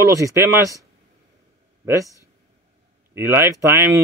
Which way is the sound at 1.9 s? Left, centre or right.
Centre.